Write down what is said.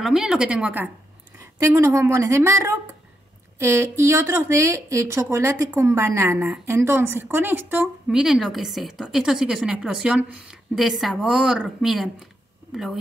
Miren lo que tengo acá. Tengo unos bombones de Marroc y otros de chocolate con banana. Entonces, con esto, miren lo que es esto. Esto sí que es una explosión de sabor. Miren, lo voy